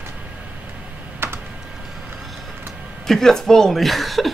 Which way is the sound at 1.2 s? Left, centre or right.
Right.